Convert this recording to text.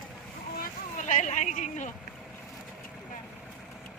โอ้ยอะไรไรจริงเหรอ